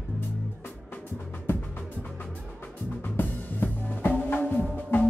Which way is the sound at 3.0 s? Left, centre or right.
Left.